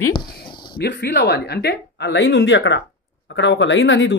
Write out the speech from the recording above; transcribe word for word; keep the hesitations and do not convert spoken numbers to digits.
మీరు ఫీల్ అవ్వాలి. అంటే ఆ లైన్ ఉంది అక్కడ, అక్కడ ఒక లైన్ అనేది.